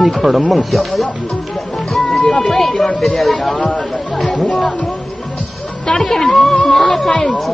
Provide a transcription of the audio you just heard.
尼克的梦想。 தொடக்க வேணாம், நல்லா காய வச்சு.